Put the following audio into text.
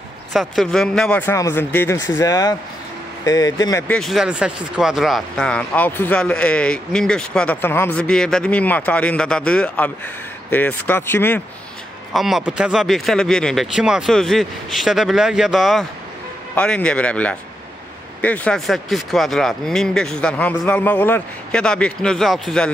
Çatdırdım. Nə varsa hamısını dedim sizə. Demək 558 kvadratdan, 650, 1500 kvadratdan hamısı bir yerdədir. 1000 manat arendadadır, sklad kimi. Amma bu təzə obyektə hələ verməyiblər. Kim alsa özü işlədə bilər ya da arendaya verə bilər. 558 kvadrat 1500-dən hamısını almaq olar ya da obyektin özü 650.